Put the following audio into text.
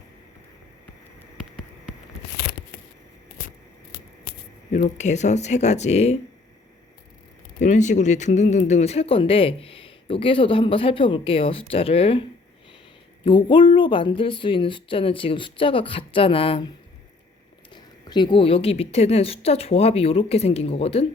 이렇게 해서 세 가지 이런 식으로 이제 등등등등을 셀 건데 여기에서도 한번 살펴볼게요. 숫자를. 요걸로 만들 수 있는 숫자는 지금 숫자가 같잖아. 그리고 여기 밑에는 숫자 조합이 요렇게 생긴 거거든.